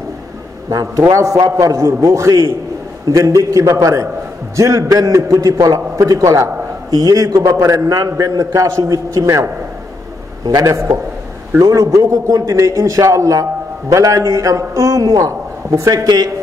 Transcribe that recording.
Maanaam trois fois par jour, boo xëyee nga ndékki ba pare, jël benn petit cola, yéey ko ba pare, naan benn kaasu wit ci meew, nga def ko. Loolu boo ko continuer, incha Allah, balaa ñuy am un mois, bu fekkee.